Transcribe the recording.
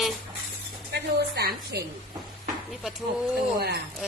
ปลาทูสามเข่ง มีปลาทู หกตัว